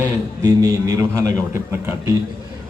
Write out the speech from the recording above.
దీని నిర్వహణ కాబట్టి మనం కట్టి.